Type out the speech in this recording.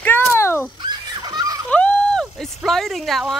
Go! Ooh, it's floating, that one.